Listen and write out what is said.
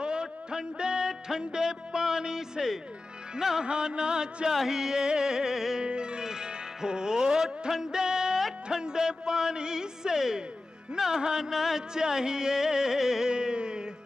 ठंडे ठंडे पानी से नहाना चाहिए, हो ठंडे ठंडे पानी से नहाना चाहिए।